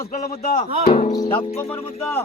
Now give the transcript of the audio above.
ముద్ద, డప్పుకొమ్మని ముద్ద.